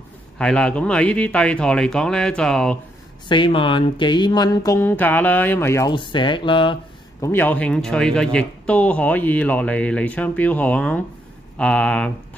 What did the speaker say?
係啦，咁啊呢啲帝陀嚟講咧就4萬幾蚊公價啦，因為有石啦。咁有興趣嘅亦都可以落嚟黎昌錶行啊。